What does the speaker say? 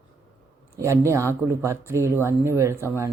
అన్ని ఆకులు పత్రీలు అన్నీ పెడతామండి.